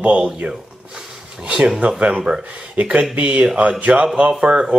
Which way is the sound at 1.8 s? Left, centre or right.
Right.